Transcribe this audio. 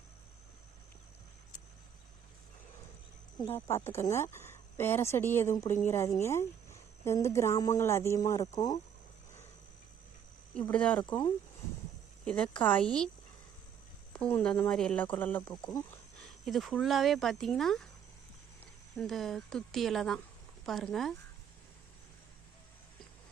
இந்தா பார்த்துக்கோங்க. வேறு செடி எதுவும் பிடுங்கிடாதீங்க. இது வந்து கிராமங்கள் அதிகமாக இருக்கும். இப்படி தான் இருக்கும். இதை காய் பூ இந்த மாதிரி எல்லா கலரில் பூக்கும். இது ஃபுல்லாகவே பார்த்திங்கன்னா இந்த துத்தி இலை தான் பாருங்கள்.